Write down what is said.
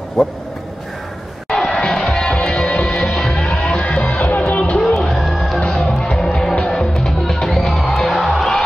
Wapi.